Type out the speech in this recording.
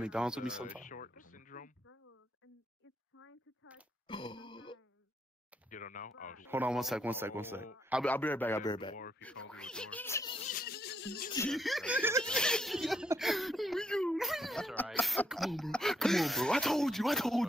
McDonald's with me sometime? Short syndrome. You don't know? Oh, hold on one sec, one sec, one sec. I'll be right back. I'll be right back. Dwarf, he calls you a dwarf. That's alright. Come on, bro. Come on, bro. I told you. I told